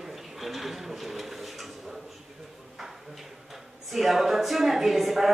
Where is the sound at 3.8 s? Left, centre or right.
Centre.